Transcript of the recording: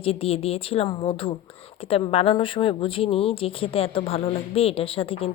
যে দিয়ে দিয়েছিলাম মধু, কিন্তু আমি বানানোর সময় বুঝিনি যে খেতে এত ভালো লাগবে। এটার সাথে কিন্তু।